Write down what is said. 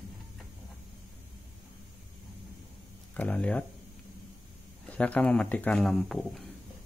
Kalian lihat, saya akan mematikan lampu.